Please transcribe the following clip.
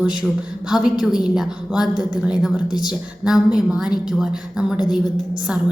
ദോഷവും ഭവിക്കുകയില്ല. വാഗ്ദത്തങ്ങളെ നിവർത്തിച്ച് നമ്മെ മാനിക്കുവാൻ നമ്മുടെ ദൈവ സർവ.